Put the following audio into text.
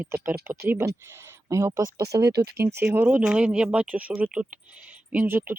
Тепер потрібен. Ми його посадили тут в кінці городу, але я бачу, що вже тут він вже тут.